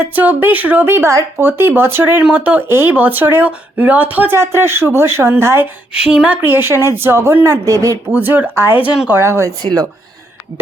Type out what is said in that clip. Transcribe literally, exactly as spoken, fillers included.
চব্বিশ রবিবার প্রতি বছরের মতো এই বছরেও রথযাত্রার শুভ সন্ধ্যায় সীমা ক্রিয়েশনের জগন্নাথ দেবের পুজোর আয়োজন করা হয়েছিল।